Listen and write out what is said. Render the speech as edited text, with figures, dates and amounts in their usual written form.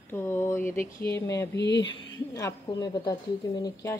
तो ये देखिए, मैं अभी आपको मैं बताती हूँ कि मैंने क्या।